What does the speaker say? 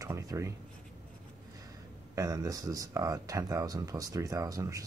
23. And then this is 10,000 plus 3,000, which is